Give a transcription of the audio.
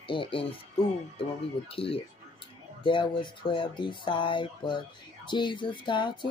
In school when we were kids. There was 12 disciples Jesus called to.